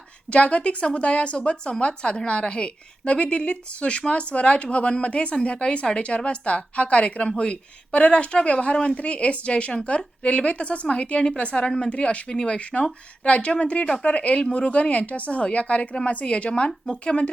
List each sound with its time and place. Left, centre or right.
0.3 s a woman's voice: left
12.7 s speech: left
13.2 s a woman's voice: left
16.2 s a woman's voice: left